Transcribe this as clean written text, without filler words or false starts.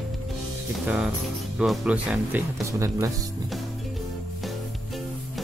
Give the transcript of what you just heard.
Sekitar 20 cm atau 19 nih.